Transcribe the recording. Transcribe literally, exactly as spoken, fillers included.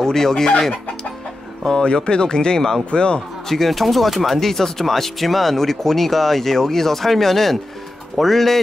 우리 여기 어, 옆에도 굉장히 많고요. 지금 청소가 좀 안 돼 있어서 좀 아쉽지만 우리 고니가 이제 여기서 살면은 원래.